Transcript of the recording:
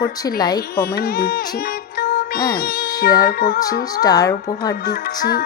করছি, like comment দিচ্ছি, হ্যাঁ, শেয়ার করছি, স্টার উপহার দিচ্ছি।